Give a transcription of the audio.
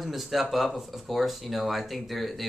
Them to step up, of course. You know, I think they